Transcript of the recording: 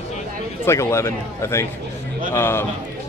It's like 11, I think.